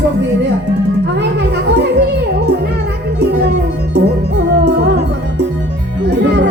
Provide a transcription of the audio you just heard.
โชคดีเนี่ย เอาให้ใครคะโอ้ยให้พี่ โอ้โห น่ารักจริงๆเลย โอ้ โอ้โห น่า